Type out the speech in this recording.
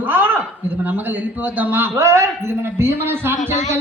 అవును. ఇది మన అమ్మగారు వెళ్ళిపోవద్దమ్మా. ఓయ్. ఇది మన భీమన సామి.